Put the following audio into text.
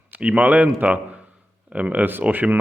I Malenta MS-18.